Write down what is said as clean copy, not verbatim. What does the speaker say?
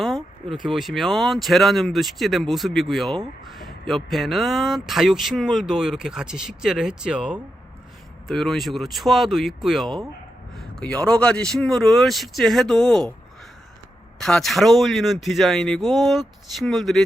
이렇게 보시면 제라늄도 식재된 모습이고요. 옆에는 다육식물도 이렇게 같이 식재를 했죠. 또 이런 식으로 초화도 있고요. 여러 가지 식물을 식재해도 다 잘 어울리는 디자인이고 식물들이.